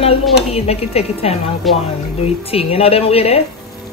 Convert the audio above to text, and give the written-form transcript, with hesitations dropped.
A low heat, make it take your time and go on do your thing. You know them way there?